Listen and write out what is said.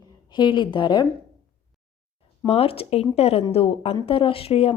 ಹೇಳಿದ್ದಾರೆ. ಮಾರ್ಚ್ 8ರಂದು ಅಂತಾರಾಷ್ಟ್ರೀಯ.